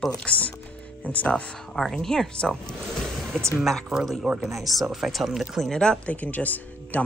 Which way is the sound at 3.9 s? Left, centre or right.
Centre.